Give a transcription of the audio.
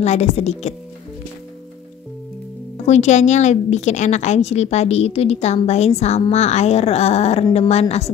Lada sedikit. Kunciannya bikin enak ayam cili padi itu ditambahin sama air rendeman asam.